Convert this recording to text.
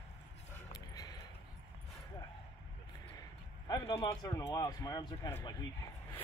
I haven't done longsword in a while, so my arms are kind of like weak.